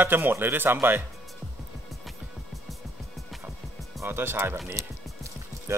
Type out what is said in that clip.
บจะหมดเลยด้วยซ้ำไป Auto Shine แบบนี้ เดี๋ยว